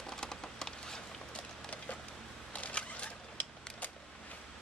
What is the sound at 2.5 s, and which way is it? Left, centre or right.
Single-lens reflex camera, left.